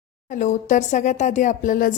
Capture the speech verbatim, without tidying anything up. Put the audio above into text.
Hello, तर सगळ्यात आधी आपल्याला.